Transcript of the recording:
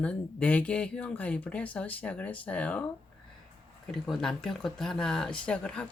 4개 회원 가입을 해서 시작을 했어요. 그리고 남편 것도 하나 시작을 하고.